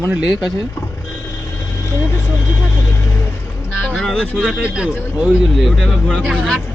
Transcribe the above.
মানে লেক আছে। এখানে তো সবজি পাতি বিক্রি হচ্ছে। না, সোজাটাই তো। ওই যে লেক। ওটা এবার ঘোরা করে।